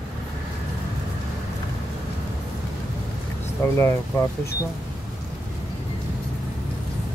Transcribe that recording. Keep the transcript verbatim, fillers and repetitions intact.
Вставляю карточку.